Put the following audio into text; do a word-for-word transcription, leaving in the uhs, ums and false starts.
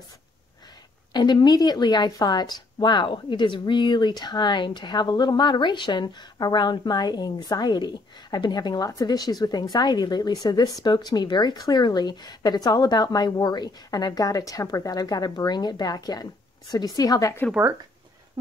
And immediately I thought, wow, it is really time to have a little moderation around my anxiety. I've been having lots of issues with anxiety lately, so this spoke to me very clearly that it's all about my worry, and I've got to temper that. I've got to bring it back in. So do you see how that could work?